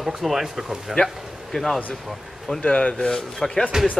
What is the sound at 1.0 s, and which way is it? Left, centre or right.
Speech, left.